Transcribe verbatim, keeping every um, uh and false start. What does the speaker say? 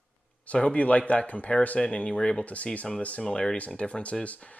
So I hope you liked that comparison and you were able to see some of the similarities and differences.